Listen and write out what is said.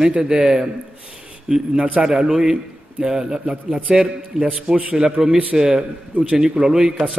Înainte de înălțarea lui la cer, le-a spus, le-a promis ucenicilor lui ca să